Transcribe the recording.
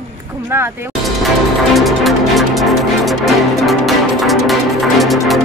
घूमना आते हैं।